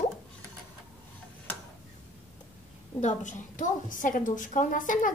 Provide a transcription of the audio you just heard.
Dobrze, tu serduszko. Następna.